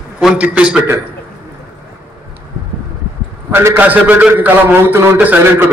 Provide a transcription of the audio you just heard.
Phone తిప్పేసి పెట్టాను. మళ్ళీ కాసేపు ఇంకా అలా మోగుతూనే ఉంటే సైలెంట్లో.